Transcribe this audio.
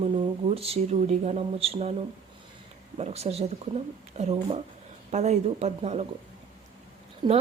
గూర్చి రూఢిగా నమ్ముచున్నాను. మరొకసారి చదువుకుందాం. రోమా 15:14. నా.